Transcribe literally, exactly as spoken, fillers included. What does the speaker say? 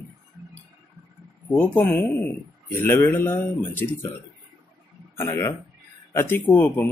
కోపము ఎల్లవేళలా మంచిది కాదు. అనగా అతి కోపము.